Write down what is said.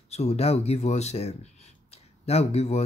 So that will give us